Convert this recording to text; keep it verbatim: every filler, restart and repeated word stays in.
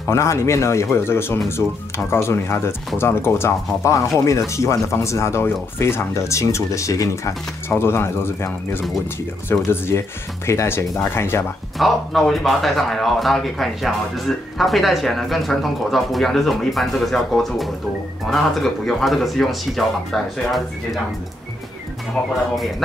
好，那它里面呢也会有这个说明书，好，告诉你它的口罩的构造，好，包含后面的替换的方式，它都有非常的清楚的写给你看，操作上来说是非常没有什么问题的，所以我就直接佩戴起来给大家看一下吧。好，那我已经把它戴上来了哦，大家可以看一下哦，就是它佩戴起来呢跟传统口罩不一样，就是我们一般这个是要勾住耳朵哦，那它这个不用，它这个是用矽胶绑带，所以它是直接这样子，然后挂在后面。